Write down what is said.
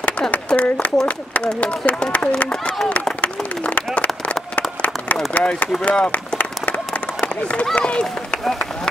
Third, fourth, or fifth actually. Good job, guys, keep it up.